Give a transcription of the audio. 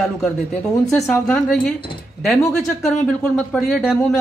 चालू कर देते हैं। तो उनसे सावधान रहिए, डेमो के चक्कर में बिल्कुल मत पड़िए। डेमो में।